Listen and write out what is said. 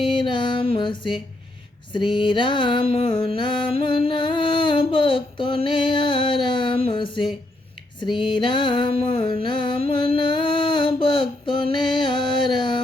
રામ છે. શ્રી રામ નામના ભક્તોને આરામ છે. શ્રી રામ નામના ભક્તોને આરામ.